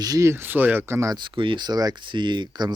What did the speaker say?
Соя канадської селекції.